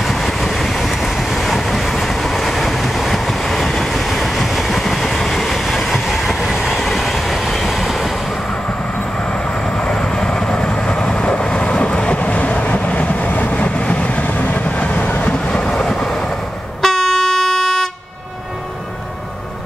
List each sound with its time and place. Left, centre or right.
0.0 s train: centre
9.3 s vehicle: centre; by 15.3 s left
15.7 s vehicle: centre
16.8 s train: centre